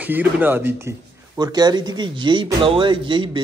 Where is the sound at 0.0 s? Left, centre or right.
Centre.